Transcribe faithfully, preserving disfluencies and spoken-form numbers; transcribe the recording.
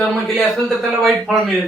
कर्म केले असेल तर त्याला वाईट फळ मिळेल.